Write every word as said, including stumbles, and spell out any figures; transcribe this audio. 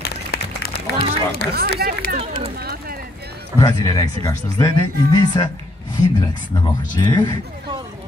Alqışlarınız. Braziliya rəqsi qarşınızdaydı. İndi isə Hind rəqsinə baxacağıq.